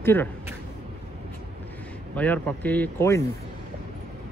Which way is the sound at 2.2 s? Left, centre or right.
Centre.